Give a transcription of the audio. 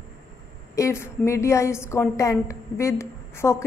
If media is content with focusing